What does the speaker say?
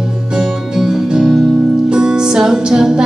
Soaked up.